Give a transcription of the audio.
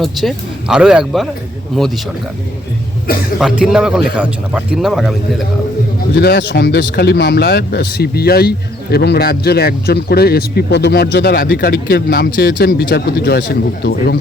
হচ্ছে আরও একবার মোদী সরকার। প্রার্থীর নাম এখন লেখা হচ্ছে না, প্রার্থীর নাম আগামী দিনে লেখা হবে। যেটা সন্দেশখালী মামলায় সিবিআই এবং রাজ্যের একজন করে এসপি পদমর্যাদার আধিকারিকের নাম চেয়েছেন বিচারপতি জয় সেনগুপ্ত এবং